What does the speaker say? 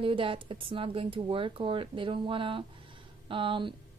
You that it's not going to work, or they don't want to.